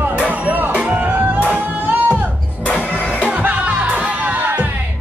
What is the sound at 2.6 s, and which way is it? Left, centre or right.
Music, left.